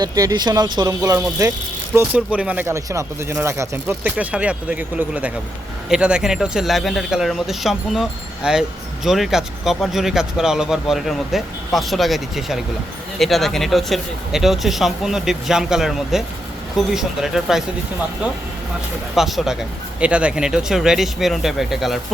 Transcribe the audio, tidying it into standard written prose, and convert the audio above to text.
Traditional শোরুমগুলোর মধ্যে প্রচুর পরিমাণে কালেকশন আপনাদের জন্য রাখা আছে। আমি প্রত্যেকটা শাড়ি আপনাদেরকে খুলে খুলে দেখাবো। এটা দেখেন, এটা হচ্ছে ল্যাভেন্ডার কালারের মধ্যে সম্পূর্ণ জরির কাজ, কপার জরির কাজ করা অল ওভার বডিটার মধ্যে 500 টাকায় দিচ্ছে এই শাড়িগুলো। এটা দেখেন, এটা হচ্ছে সম্পূর্ণ ডিপ জাম কালারের মধ্যে, খুবই সুন্দর। এটার প্রাইসও দিচ্ছি মাত্র 500 টাকায়। এটা দেখেন, এটা হচ্ছে রেডিশ মেরুন টাইপের একটা কালার।